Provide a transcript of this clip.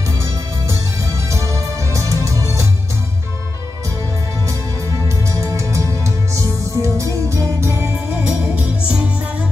想著你的名，心。